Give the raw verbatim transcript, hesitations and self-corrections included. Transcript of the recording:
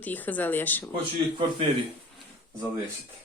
Їх залишимо. Хочу їх в квартирі залишити.